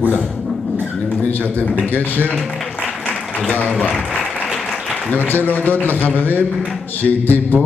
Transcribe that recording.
כולם. אני מבין שאתם בקשר, תודה רבה. אני רוצה להודות לחברים שאיתי פה.